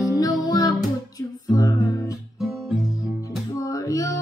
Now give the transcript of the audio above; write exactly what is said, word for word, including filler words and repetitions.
Know I put you first. And for you.